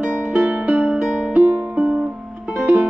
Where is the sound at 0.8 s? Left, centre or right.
Centre.